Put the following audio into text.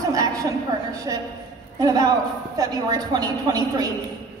Action Partnership in about February 2023.